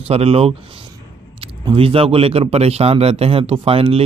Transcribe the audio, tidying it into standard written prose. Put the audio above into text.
सारे लोग वीज़ा को लेकर परेशान रहते हैं। तो फाइनली।